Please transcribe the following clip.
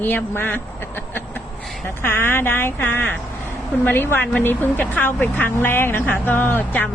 เงียบมาก นะคะได้ค่ะ คุณมาริวันวันนี้เพิ่งจะเข้าไปครั้งแรกนะคะ ก็จำ